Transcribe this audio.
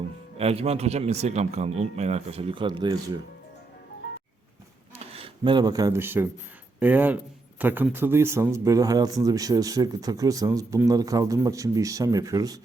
Ercüment Hocam Instagram kanalı unutmayın arkadaşlar, yukarıda da yazıyor. Merhaba kardeşlerim. Eğer takıntılıysanız, böyle hayatınızda bir şeyleri sürekli takıyorsanız bunları kaldırmak için bir işlem yapıyoruz.